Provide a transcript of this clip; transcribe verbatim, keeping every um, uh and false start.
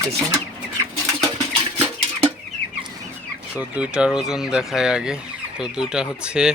তো দুইটার ওজন দেখায় আগে। তো দুইটা হচ্ছে।